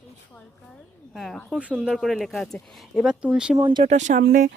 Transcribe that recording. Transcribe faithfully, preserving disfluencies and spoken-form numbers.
হ্যাঁ, খুব সুন্দর করে লেখা আছে। এবার তুলসী মঞ্চটার সামনে।